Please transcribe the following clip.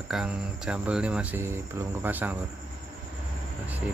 Belakang jambel ini masih belum kepasang lur, masih.